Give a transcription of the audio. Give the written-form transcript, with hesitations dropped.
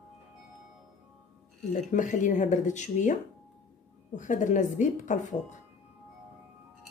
بعد ما خليناها بردت شوية واخا درنا الزبيب بقى الفوق.